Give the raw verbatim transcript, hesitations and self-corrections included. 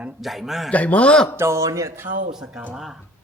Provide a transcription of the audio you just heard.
ใหญ่มาก ใหญ่มาก จอเนี่ยเท่าสกาล่า